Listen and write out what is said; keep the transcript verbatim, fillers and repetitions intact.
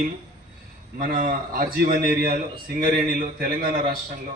మన RG one ఏరియాలో, సింగరేణిలో, తెలంగాణ రాష్ట్రంలో.